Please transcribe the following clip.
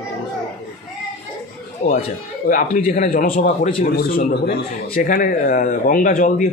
ও আচ্ছা, ওই আপনি যেখানে জনসভা করেছিলেন হরিশ্চন্দ্রপুরে, সেখানে গঙ্গা জল দিয়ে।